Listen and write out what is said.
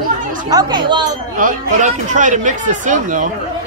Okay, well. But I can try to mix this in, though.